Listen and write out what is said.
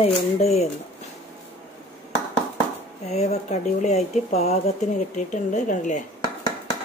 ഉണ്ട് എന്ന്. വേവൊക്കെ അടിപൊളിയായിട്ട് പാകത്തിന് കിട്ടിയിട്ടുണ്ട്, കണ്ടില്ലേ?